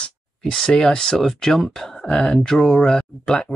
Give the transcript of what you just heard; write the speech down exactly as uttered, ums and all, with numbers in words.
If you see, I sort of jump and draw a black